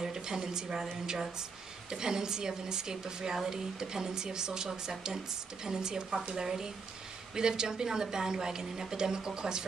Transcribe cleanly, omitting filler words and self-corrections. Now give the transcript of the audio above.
Dependency rather, in drugs. Dependency of an escape of reality, dependency of social acceptance, dependency of popularity. We live jumping on the bandwagon in epidemical quest for